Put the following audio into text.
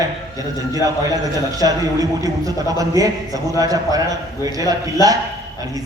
ज्यानं जंजिरा पाहिला त्याच्या लक्षात येईल, एवढी मोठी उंच तटबंदी आहे, समुद्राच्या पाण्यानं वेढलेला किल्ला आहे आणि ही.